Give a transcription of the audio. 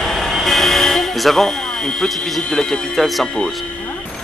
Mais avant, une petite visite de la capitale s'impose.